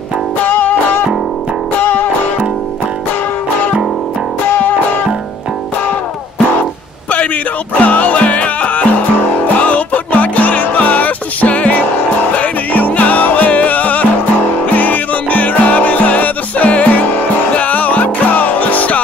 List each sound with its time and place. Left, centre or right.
0.5 s music: left
1.8 s music: left
7.8 s music: left